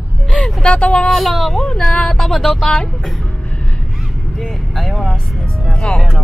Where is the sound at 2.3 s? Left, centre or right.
Centre.